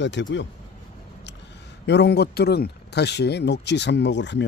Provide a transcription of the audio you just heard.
되고요. 이런 것들은 다시 녹지 삽목을 하면.